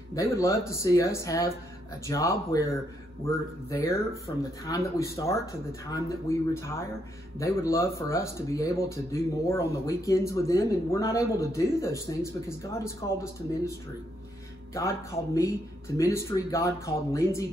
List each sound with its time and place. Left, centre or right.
0.1 s speech: centre
3.7 s speech: centre